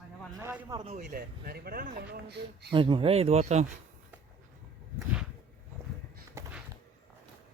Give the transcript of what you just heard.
വന്ന കാര്യം മറന്നുപോയില്ലേ? നരിമടയാണല്ലോ ഇവിടെ വന്നത്. നരിമട ഏത് ഭാഗത്താ?